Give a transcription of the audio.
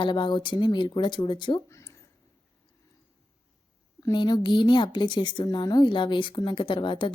చాలా బాగా వచ్చింది, మీరు కూడా చూడొచ్చు. నేను గీని అప్లై చేస్తున్నాను. ఇలా వేసుకున్నాక తర్వాత.